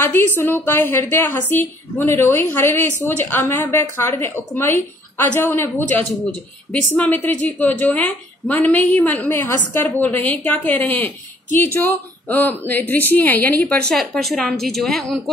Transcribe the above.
आदि सुनो का हृदय हसी मुन रोई, हरे रे सूझ अमह बे खाड़ ने उखमई, अजौ ने बूझ अजबूझ। विश्वामित्र जी को जो है मन में ही मन में हंसकर बोल रहे हैं। क्या कह रहे हैं कि जो ऋषि हैं यानी कि परशुराम जी जो हैं उनको।